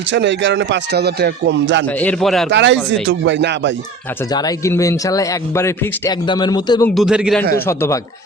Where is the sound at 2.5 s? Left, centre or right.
Right.